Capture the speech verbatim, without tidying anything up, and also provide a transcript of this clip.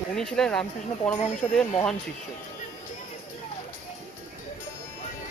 উনি ছিলেন রামকৃষ্ণ পরমহংসদেবের মহান শিষ্য।